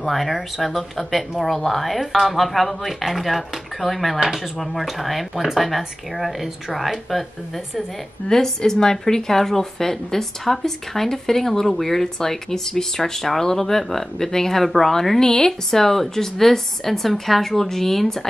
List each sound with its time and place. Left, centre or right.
0.0 s speech: centre
4.2 s speech: centre
8.3 s a woman's voice: centre